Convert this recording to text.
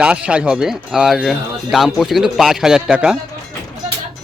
রাজ সাজ হবে, আর দাম পড়ছে কিন্তু 5000 টাকা।